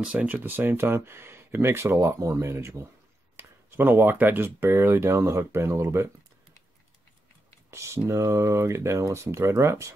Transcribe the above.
Cinch at the same time. It makes it a lot more manageable. So I'm going to walk that just barely down the hook bend a little bit. Snug it down with some thread wraps.